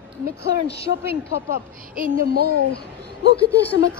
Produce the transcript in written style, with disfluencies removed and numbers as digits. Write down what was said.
McLaren shopping pop-up in the mall. Look at this, a